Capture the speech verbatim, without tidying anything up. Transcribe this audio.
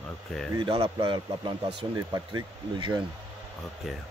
Ok. Oui, dans la, la plantation de Patrick le Jeune. Ok.